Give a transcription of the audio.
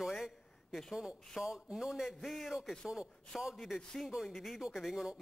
Cioè che sono soldi, non è vero che sono soldi del singolo individuo che vengono